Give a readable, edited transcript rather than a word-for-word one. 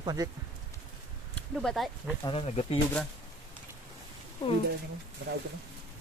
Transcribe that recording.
Panjek. Ano ba tayo? Ano, nagatiyog ra. Manaog ka na.